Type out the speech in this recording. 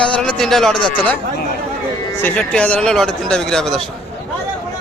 হাজার হলে তিনটা লটে যাচ্ছে না? 66,000 হলে লটে তিনটা বিক্রি হবে দর্শক।